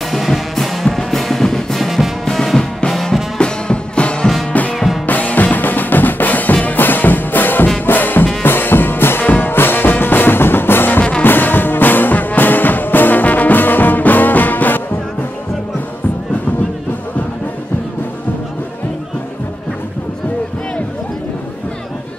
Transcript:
(no speech)